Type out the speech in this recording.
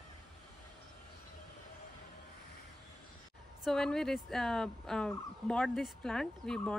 So when we bought this plant, we bought